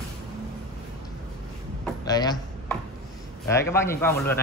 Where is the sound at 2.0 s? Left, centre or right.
Centre.